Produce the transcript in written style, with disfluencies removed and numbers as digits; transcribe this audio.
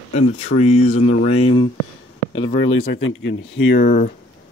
And the trees and the rain. At the very least, I think you can hear.